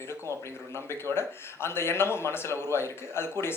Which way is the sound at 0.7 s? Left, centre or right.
Left.